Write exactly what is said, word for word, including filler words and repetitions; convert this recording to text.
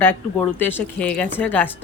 একটু গরুতে এসে খেয়ে গেছে গাছটা।